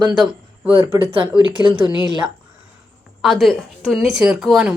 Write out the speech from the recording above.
ബന്ധം വേർപെടുത്താൻ ഒരിക്കലും തുനിയില്ല. അത് തുന്നി ചേർക്കുവാനും.